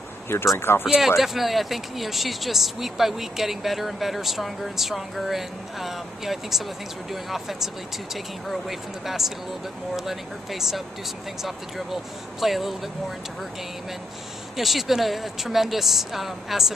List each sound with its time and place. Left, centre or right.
0.6 s speech: left
0.8 s speech: centre
14.6 s speech: centre